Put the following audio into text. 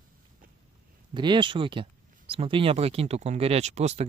Греешь руки? Смотри, не опрокинь, только он горячий. Просто.